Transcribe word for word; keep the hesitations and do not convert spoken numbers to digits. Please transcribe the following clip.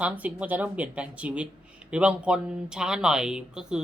สามสิบ ก็จะเริ่มเปลี่ยนแปลงชีวิต หรือบางคนช้าหน่อยก็คือ